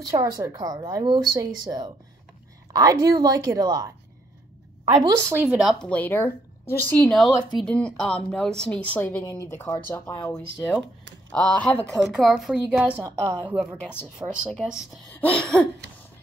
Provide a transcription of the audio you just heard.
Charizard card, I will say so. I do like it a lot. I will sleeve it up later, just so you know, if you didn't notice me sleeving any of the cards up, I always do. I have a code card for you guys, whoever gets it first, I guess.